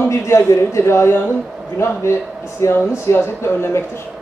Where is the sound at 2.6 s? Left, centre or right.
Left.